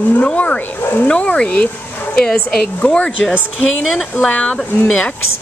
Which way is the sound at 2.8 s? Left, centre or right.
Left.